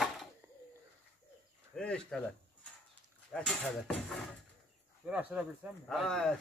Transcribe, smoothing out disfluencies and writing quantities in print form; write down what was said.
Heç tələs. Gətir tələs. Bir aşıra bilsənmi? Ha.